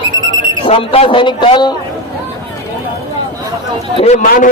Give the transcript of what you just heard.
समता सैनिक दल हे मान.